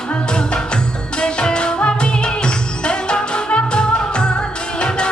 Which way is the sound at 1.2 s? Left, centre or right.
Left.